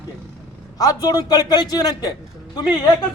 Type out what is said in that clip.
हात जोडून कळकळीची विनंती आहे, तुम्ही एकच.